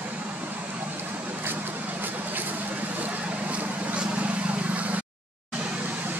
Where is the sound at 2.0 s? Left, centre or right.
Right.